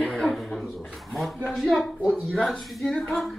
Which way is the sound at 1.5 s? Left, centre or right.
Centre.